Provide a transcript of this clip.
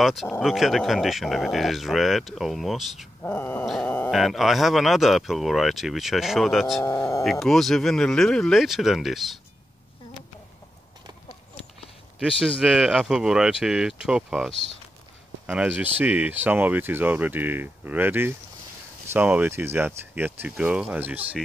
But look at the condition of it. It is red almost. And I have another apple variety which I show that it goes even a little later than this. This is the apple variety Topaz. And as you see, some of it is already ready. Some of it is yet to go, as you see.